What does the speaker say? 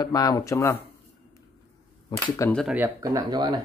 3 1.5. Một chiếc cần rất là đẹp, cân nặng cho bác này.